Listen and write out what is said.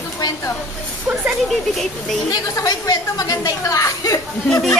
Kwento. Kung saan ibibigay today? Hindi, gusto ko yung kwento. Maganda ito ah. Hindi.